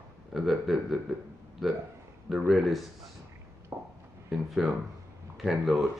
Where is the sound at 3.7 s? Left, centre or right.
Centre.